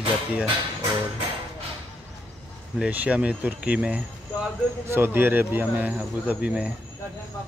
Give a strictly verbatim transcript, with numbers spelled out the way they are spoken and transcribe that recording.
जाती है और मलेशिया में, तुर्की में, सऊदी अरेबिया में, अबू धाबी में।